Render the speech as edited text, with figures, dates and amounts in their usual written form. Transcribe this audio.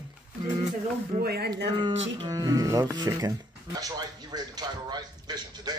He says, oh boy, I love it. Chicken. He loves chicken. That's right. You read the title right. Listen, today.